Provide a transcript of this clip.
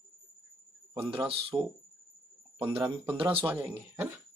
1515 में 1500 आ जाएंगे, है ना।